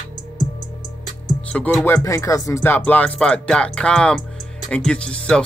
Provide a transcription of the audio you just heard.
So go to wetpaintcustoms.blogspot.com and get yourself